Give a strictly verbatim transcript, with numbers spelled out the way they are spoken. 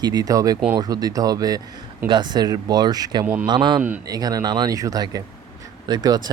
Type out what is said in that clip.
কী দিতে হবে, কোন ওষুধ দিতে হবে, গাছের বয়স কেমন, নানান এখানে নানান ইস্যু থাকে। দেখতে পাচ্ছেন।